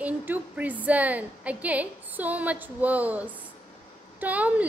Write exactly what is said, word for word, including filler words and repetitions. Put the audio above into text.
Into prison. Again, so much worse. Tom.